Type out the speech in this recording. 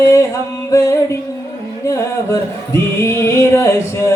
ദേഹം വെടിഞ്ഞവർ ധീരശ.